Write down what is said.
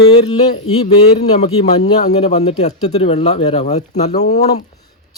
ഈ വേരിന് നമുക്ക് ഈ മഞ്ഞ അങ്ങനെ വന്നിട്ട് അറ്റത്തൊരു വെള്ള വേരാകും. അത് നല്ലോണം.